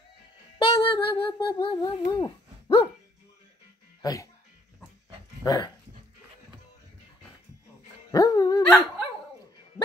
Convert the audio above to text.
Hey.